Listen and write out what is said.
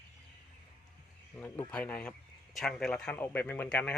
ดูภายในครับ ช่างแต่ละท่านออกแบบไม่เหมือนกันนะครับ